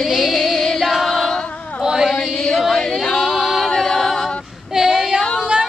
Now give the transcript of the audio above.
Ліля, ой, ой, ляля, ей,